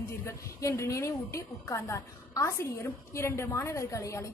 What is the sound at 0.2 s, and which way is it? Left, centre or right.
A woman's voice, left.